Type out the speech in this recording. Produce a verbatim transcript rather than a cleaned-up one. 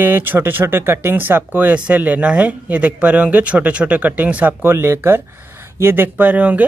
ये छोटे छोटे कटिंग्स आपको ऐसे लेना है। ये देख पा रहे होंगे छोटे छोटे कटिंग्स आपको लेकर ये देख पा रहे होंगे।